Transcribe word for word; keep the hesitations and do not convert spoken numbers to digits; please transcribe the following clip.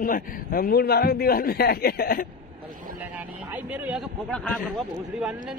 Mood मारो दीवार में आके। भाई मेरो यहाँ से खोपड़ा खराब करवा भोसड़ी वाले ने।